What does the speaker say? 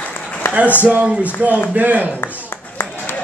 That song was called Nails.